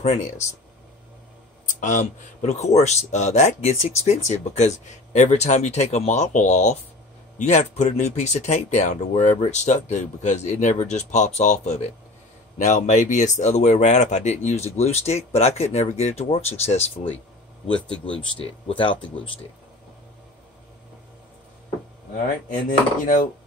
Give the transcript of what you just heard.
Print is. But of course, that gets expensive because every time you take a model off, you have to put a new piece of tape down to wherever it's stuck to because it never just pops off of it. Now, maybe it's the other way around if I didn't use the glue stick, but I could never get it to work successfully with the glue stick, without the glue stick. All right, and then, you know,